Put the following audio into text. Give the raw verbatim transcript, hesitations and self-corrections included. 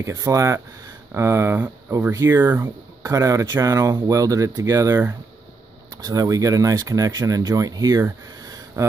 it flat. Uh, over here, cut out a channel, welded it together so that we get a nice connection and joint here. Uh,